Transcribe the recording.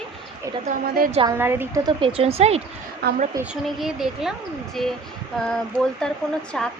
এটা তো আমাদের জানলার এদিকটা তো পেছন সাইড। আমরা পেছনে গিয়ে দেখলাম যে বোলতার কোনো চাক।